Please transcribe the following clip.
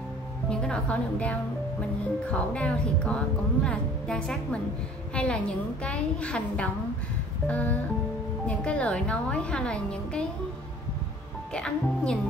Những cái nỗi khổ niềm đau, mình khổ đau thì có cũng là đang sát mình, hay là những cái hành động, những cái lời nói, hay là những cái ánh nhìn.